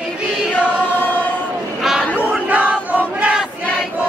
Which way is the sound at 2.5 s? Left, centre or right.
Centre.